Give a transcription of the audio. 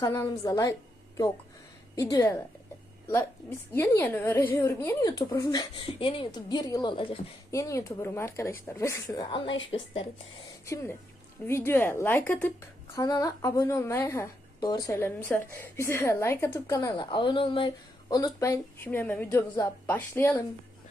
Kanalımıza like yok. Videoya like, biz yeni yeni öğreniyorum. Yeni YouTuber'ım. Yeni YouTube bir yıl olacak. Yeni YouTuber'ım arkadaşlar. Anlayış gösterin. Şimdi videoya like atıp kanala abone olmayı, ha doğru söyledim sefer. Videoya like atıp kanala abone olmayı unutmayın. Şimdi hemen videomuza başlayalım.